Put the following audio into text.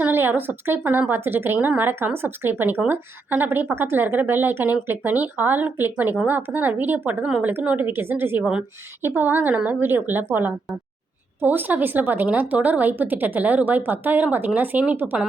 Channel யாரும் subscribe பண்ணாமல் பார்த்துட்டு இருக்கிறீங்கன்னா மறக்காமல் சப்ஸ்கிரைப் பண்ணிக்கோங்க. அண்ட் அப்படியே பக்கத்தில் இருக்கிற பெல் ஐக்கானையும் கிளிக் பண்ணி ஆல்னு கிளிக் பண்ணிக்கோங்க. அப்போ தான் நான் வீடியோ போட்டதும் உங்களுக்கு நோட்டிஃபிகேஷன் ரிசீவ் ஆகும். இப்போ வாங்க நம்ம வீடியோக்குள்ளே போகலாம். போஸ்ட் ஆஃபீஸில் பார்த்தீங்கன்னா தொடர் வைப்பு திட்டத்தில் ரூபாய் 10,000 பார்த்தீங்கன்னா சேமிப்பு பணம்.